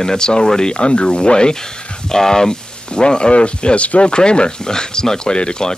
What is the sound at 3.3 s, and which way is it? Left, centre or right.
Speech, left.